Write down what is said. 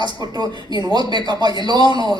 ಕಾಸು ಕೊಟ್ಟು ನೀನು ಓದ್ಬೇಕಪ್ಪ, ಎಲ್ಲೋ ಅವನು.